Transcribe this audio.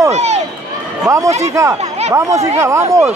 Vamos, hija. Vamos, hija, vamos.